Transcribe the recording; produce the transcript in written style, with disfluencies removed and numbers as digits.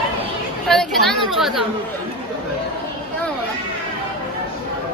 빨리 계단으로 가자. 계단으로 가자.